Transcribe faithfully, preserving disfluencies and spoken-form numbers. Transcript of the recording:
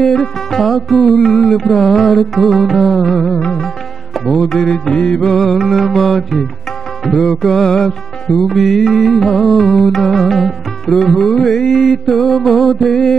আকুল প্রার্থনা, মোদের জীবন মাঝে প্রকাশ তুমি হও না প্রভু, এই তো মোদের।